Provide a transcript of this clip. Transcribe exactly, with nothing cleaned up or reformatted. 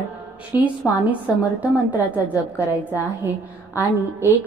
श्री स्वामी समर्थ मंत्राचा जप करायचा आहे आणि एक.